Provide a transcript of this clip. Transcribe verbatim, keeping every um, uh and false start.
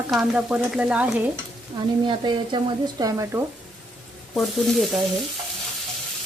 कांदा परतलेला आहे आणि मी आता याच्यामध्येच टोमॅटो परतून घेत आहे.